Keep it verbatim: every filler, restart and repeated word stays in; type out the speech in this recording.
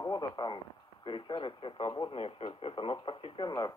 Там кричали, все свободные, все это, но постепенно.